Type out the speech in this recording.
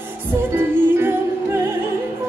Se ti.